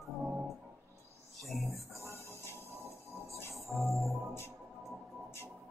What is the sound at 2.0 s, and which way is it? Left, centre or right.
Music, right.